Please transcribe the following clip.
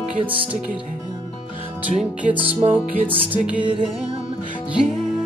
It, stick it in. Drink it, smoke it, stick it in. Yeah.